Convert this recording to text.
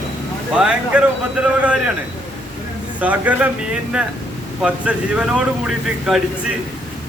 ഭയങ്കര ഉപദ്രവകാരിയാണ്. സകല മീനിനെ പച്ച ജീവനോട് കൂടിയിട്ട് കടിച്ച്.